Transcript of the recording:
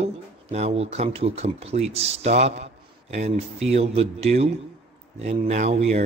Now we'll come to a complete stop and feel the dew. And now we are